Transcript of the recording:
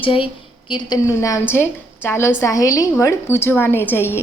જય. કીર્તનનું નામ છે ચાલો સાહેલી વડ પૂજવાને જઈએ.